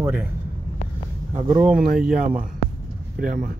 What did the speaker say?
Море. Огромная яма. Прямо.